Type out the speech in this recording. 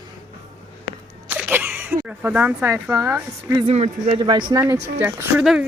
Rafadan Tayfa sürpriz yumurtası, acaba içinden ne çıkacak? Şurada bir